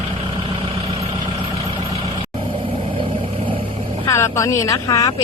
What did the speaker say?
ค่ะแล้วตอนนี้นะคะ